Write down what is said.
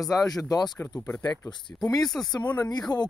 Dokazali že dostikrat v preteklosti. Pomisli samo na njihovo.